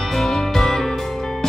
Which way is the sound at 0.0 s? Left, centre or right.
Centre.